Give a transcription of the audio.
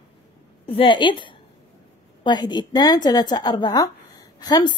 زائد 1 2 3 4 5.